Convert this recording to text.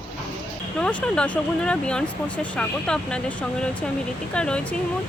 নমস্কার দর্শক বন্ধুরা, বিয়ন্ড স্পোর্টসের স্বাগত। আপনাদের সঙ্গে রয়েছে আমি ঋতিকা। রয়েছে এই মুহূর্তে।